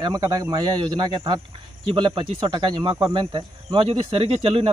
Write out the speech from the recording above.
ᱮᱢ ᱠᱟᱫᱟ ᱢᱟᱭᱟ ᱭᱳᱡᱚᱱᱟ ᱠᱮ ᱛᱟᱦᱟᱛ ᱠᱤ ᱵᱚᱞᱮ 2500 ᱴᱟᱠᱟᱧ ᱮᱢᱟ ᱠᱚᱣᱟ ᱢᱮᱱᱛᱮ, ᱱᱚᱣᱟ ᱡᱩᱫᱤ ᱥᱟᱹᱨᱤᱜᱮ ᱪᱟᱹᱞᱩᱭᱮᱱᱟ᱾